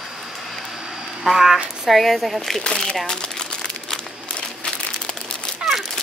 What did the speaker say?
Sorry guys, I have to keep putting it down.